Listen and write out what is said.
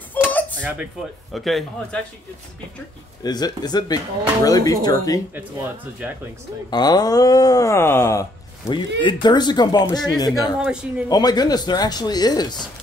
Foot! I got Bigfoot. Okay. Oh, it's actually, it's beef jerky. Is it? Is it big? Oh. Really beef jerky? It's, well, it's a Jack Link's thing. Well, there is a gumball machine in there. There is a gumball machine in here. Oh my goodness, there actually is.